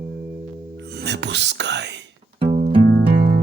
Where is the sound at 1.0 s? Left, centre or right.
Right.